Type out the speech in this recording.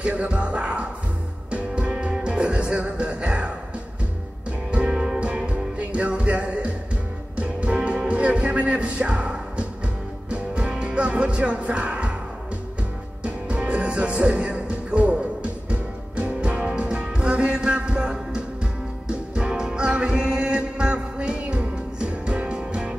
Kill them all off. Then they send them to hell. Ding dong daddy, you're coming up short. Gonna put you on trial. There's a city in court. I've had my fun. I've had my flings.